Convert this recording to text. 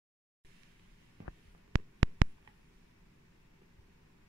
(no speech)